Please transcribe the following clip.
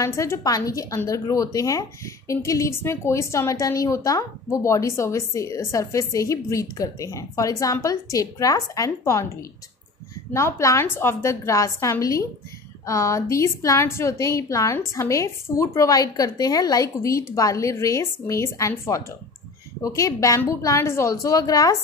Plants हैं जो पानी के अंदर ग्रो होते हैं। इनकी लीव्स में कोई स्टोमेटा नहीं होता, वो बॉडी सरफेस से ही ब्रीथ करते हैं। For example tape grass and pondweed. Now plants of the grass family. These plants जो होते हैं, ये प्लांट्स हमें फूड प्रोवाइड करते हैं like wheat, barley, rice, maize and fodder. Okay, bamboo plant is also a grass.